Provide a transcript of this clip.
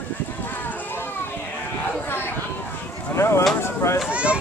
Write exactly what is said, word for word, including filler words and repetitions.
I know, I was surprised that y'all.